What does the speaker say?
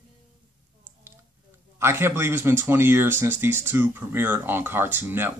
I can't believe it's been 20 years since these two premiered on Cartoon Network.